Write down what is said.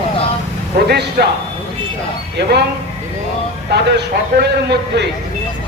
প্রতিষ্ঠা এবং তাদের সকলের মধ্যে।